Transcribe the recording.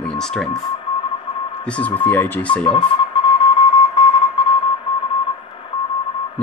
In strength. This is with the AGC off.